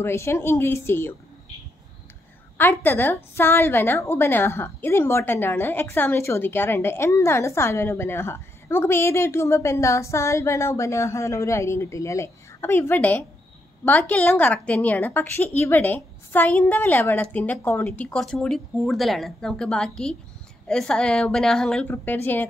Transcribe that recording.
Duration increase ചെയ്യും. അടുത്തത് സാൽവന ഉപനാഹ. ഇത് ഇമ്പോർട്ടന്റ് ആണ്, എക്സാമിന് ചോദിക്കാറുണ്ട്. എന്താണ് സാൽവന ഉപനാഹ? നമുക്ക് പേര് കേൾക്കുമ്പോൾ ഇപ്പം എന്താ സാൽവന ഉപനാഹ എന്നൊരു ഐഡിയ കിട്ടില്ല അല്ലേ? അപ്പോൾ ഇവിടെ ബാക്കിയെല്ലാം കറക്റ്റ് തന്നെയാണ്, പക്ഷേ ഇവിടെ സൈന്ധവ ലവണത്തിന്റെ ക്വാണ്ടിറ്റി കുറച്ചും കൂടി കൂടുതലാണ്. നമുക്ക് ബാക്കി ഉപനാഹങ്ങൾ പ്രിപ്പയർ ചെയ്യുന്ന.